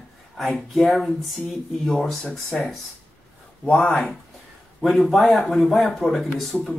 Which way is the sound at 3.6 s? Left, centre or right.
Centre.